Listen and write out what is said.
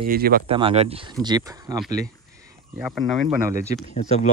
ही जी बघता मागं जीप आपली, ही आपण नवीन बनवले जीप. याचा ब्लॉग.